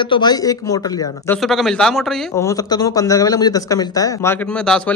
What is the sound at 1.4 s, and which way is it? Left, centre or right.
A man's voice, centre.